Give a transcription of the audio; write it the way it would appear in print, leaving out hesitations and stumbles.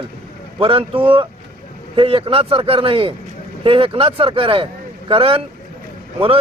परंतु हे एकनाथ सरकार नाही, हे एकनाथ सरकार आहे. कारण मनोज.